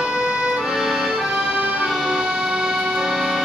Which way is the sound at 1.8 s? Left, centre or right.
Centre.